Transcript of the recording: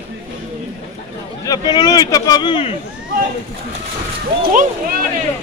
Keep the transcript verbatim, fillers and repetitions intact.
Appelle-le, il t'a pas vu.